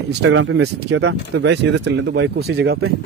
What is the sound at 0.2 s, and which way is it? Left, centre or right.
Speech, right.